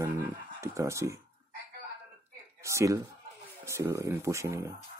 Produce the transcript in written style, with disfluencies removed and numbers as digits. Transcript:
Dan dikasih seal infus ini ya.